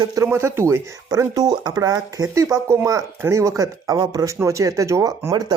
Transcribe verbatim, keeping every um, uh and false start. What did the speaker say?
ક્ષેત્રમાં થતું હોય, પરંતુ આપણા ખેતી પાકોમાં ઘણી વખત આવા પ્રશ્નો છે તે જોવા મળતા.